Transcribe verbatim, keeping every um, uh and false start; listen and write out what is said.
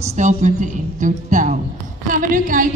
Stelpunten in totaal. Gaan we nu kijken.